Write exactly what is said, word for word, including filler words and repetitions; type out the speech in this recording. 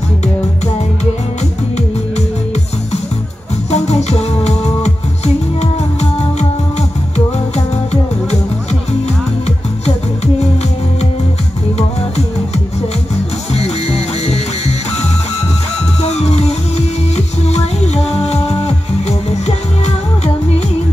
心留在原地。张开手，需要多大的勇气？这片天，你我一起珍惜。再努力是为了我们想要的明。